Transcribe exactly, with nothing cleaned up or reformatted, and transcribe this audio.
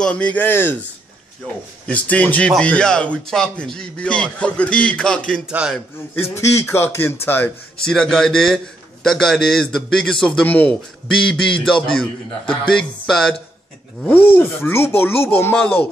Amigos. Yo, it's Team G B R, we popping. G B R, Pe- peacocking time. It's peacocking time. See that guy there? That guy there is the biggest of them all. B B W, the big bad wolf, Lubo Lubo Malo.